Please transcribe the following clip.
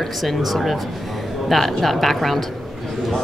And sort of that background.